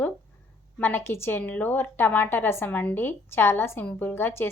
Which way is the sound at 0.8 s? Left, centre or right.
Centre.